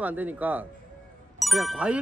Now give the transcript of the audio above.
안 되니까 그냥 과일.